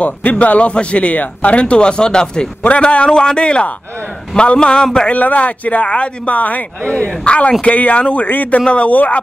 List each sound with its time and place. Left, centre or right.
0.0 s speech: left
2.7 s a man's voice: left
5.1 s a man's voice: left